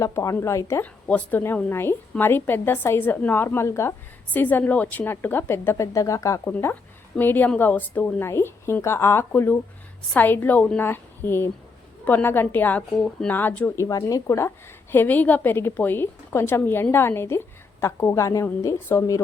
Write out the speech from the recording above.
పాండ్లో అయితే వస్తూనే ఉన్నాయి. మరీ పెద్ద సైజు నార్మల్గా సీజన్లో వచ్చినట్టుగా పెద్ద పెద్దగా కాకుండా మీడియంగా వస్తూ ఉన్నాయి. ఇంకా ఆకులు సైడ్లో ఉన్న ఈ పొన్నగంటి ఆకు, నాజు ఇవన్నీ కూడా హెవీగా పెరిగిపోయి కొంచెం ఎండ అనేది తక్కువగానే ఉంది. సో మీరు